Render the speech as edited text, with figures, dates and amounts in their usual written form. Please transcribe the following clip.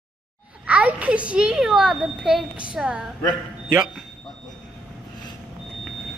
I can see you on the picture. Yep.